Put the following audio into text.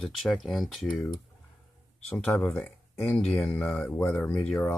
To check into some type of Indian weather.